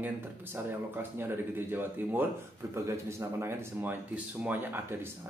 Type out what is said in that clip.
Terbesar yang lokasinya ada di Kediri, Jawa Timur. Berbagai jenis senapan angin di semuanya ada di sana.